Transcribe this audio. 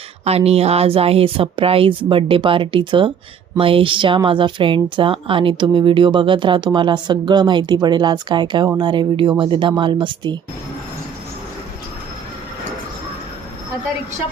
आणि आज आहे सरप्राईज बड्डे पार्टीचं महेशच्या, माझा फ्रेंडचा. आणि तुम्ही व्हिडिओ बघत राहा, तुम्हाला सगळं माहिती पडेल आज काय काय होणार आहे व्हिडिओमध्ये. धमाल मस्ती. आता रिक्षा.